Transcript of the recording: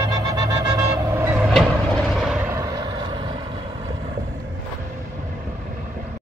(no speech)